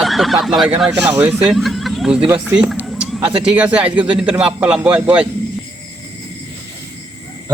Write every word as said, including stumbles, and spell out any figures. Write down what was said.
তো পাতলা পায়খানা পায়খানা হয়েছে, বুঝতে পারছি। আচ্ছা ঠিক আছে, আজকের জন্য তোর মাফ করলাম, বয় বয়।